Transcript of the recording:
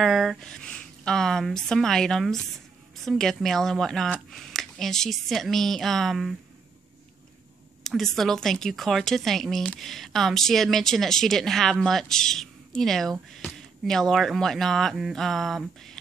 Her some items, some gift mail and whatnot, and she sent me this little thank you card to thank me. She had mentioned that she didn't have much, you know, nail art and whatnot, and